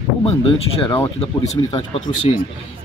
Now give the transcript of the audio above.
Comandante-geral aqui da Polícia Militar de Patrocínio.